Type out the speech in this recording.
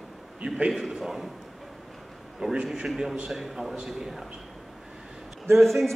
You paid for the phone. No reason you shouldn't be able to say, I want to see the apps. There are things.